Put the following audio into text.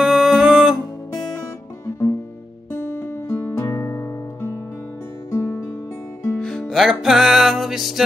Like a pile of your stuff.